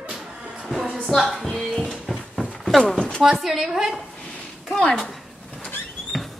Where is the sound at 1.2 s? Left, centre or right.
Centre.